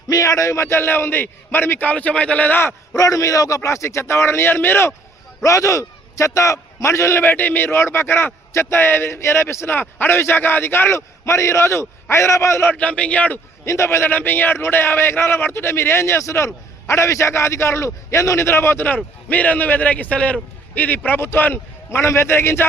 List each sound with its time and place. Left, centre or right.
0.1 s a man's voice: left; by 2.6 s centre
2.9 s a man's voice: left
5.4 s a man's voice: left
12.7 s a man's voice: centre
13.7 s a man's voice: left